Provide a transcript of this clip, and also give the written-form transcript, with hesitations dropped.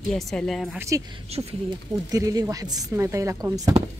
يا سلام، عرفتي؟ شوفي ليا وديري ليه واحد الصنيديله comme ça.